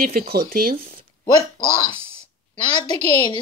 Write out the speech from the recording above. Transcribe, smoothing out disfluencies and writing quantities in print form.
Difficulties. With us, not the game.